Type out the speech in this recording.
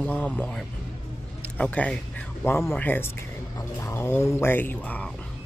Walmart. Okay, Walmart has came a long way, you all.